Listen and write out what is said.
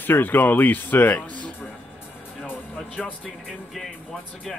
Series going at least 6. You know, adjusting in game once again.